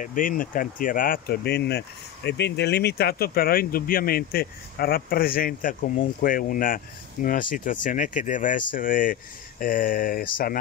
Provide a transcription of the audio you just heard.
Ben cantierato e ben delimitato, però indubbiamente rappresenta comunque una situazione che deve essere sanata.